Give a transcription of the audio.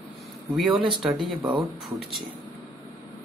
We all study about food chain.